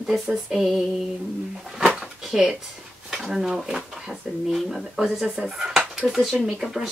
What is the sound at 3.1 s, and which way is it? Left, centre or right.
Speech, centre.